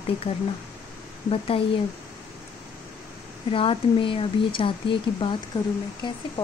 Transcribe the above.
करना। बताइए, रात में अब ये चाहती है कि बात करूँ मैं, कैसे।